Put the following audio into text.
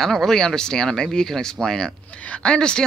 I don't really understand it. Maybe you can explain it. I understand.